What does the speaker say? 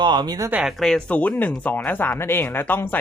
ก็มีตั้งแต่เกรด 0 1 2 และ 3 นั่นเอง และต้องใส่